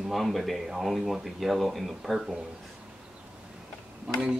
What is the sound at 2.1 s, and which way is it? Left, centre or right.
Speech, centre.